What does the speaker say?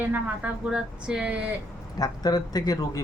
না, মাথা ঘোরাচ্ছে। ডাক্তারের থেকে রোগী।